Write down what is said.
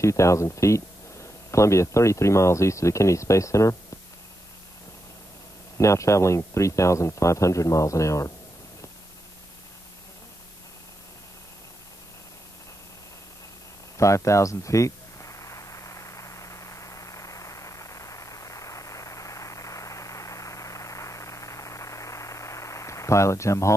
2,000 feet. Columbia 33 miles east of the Kennedy Space Center. Now traveling 3,500 miles an hour. 5,000 feet. Pilot Jim Hall.